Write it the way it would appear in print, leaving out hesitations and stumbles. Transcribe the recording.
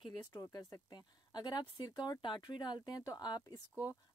के लिए स्टोर कर सकते हैं। अगर आप सिरका और टाटरी डालते हैं तो आप इसको